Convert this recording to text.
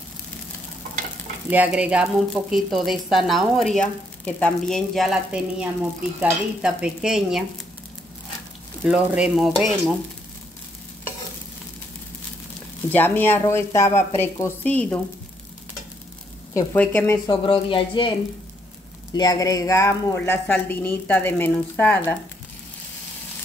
Le agregamos un poquito de zanahoria, que también ya la teníamos picadita, pequeña. Lo removemos. Ya mi arroz estaba precocido, que fue que me sobró de ayer. Le agregamos la sardinita desmenuzada.